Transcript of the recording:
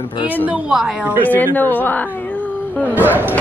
In the wild. In the wild.